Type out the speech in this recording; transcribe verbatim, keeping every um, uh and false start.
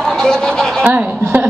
All right.